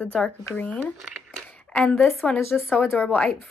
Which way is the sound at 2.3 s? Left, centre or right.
Left.